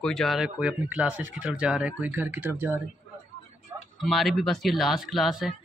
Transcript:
कोई जा रहा है, कोई अपनी क्लासेस की तरफ जा रहा है, कोई घर की तरफ जा रहा है। हमारी भी बस ये लास्ट क्लास है।